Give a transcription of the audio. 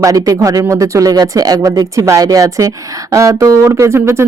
বাড়িতে ঘরের মধ্যে চলে গেছে, একবার দেখছি বাইরে আছে। তো ওর পেছন পেছন।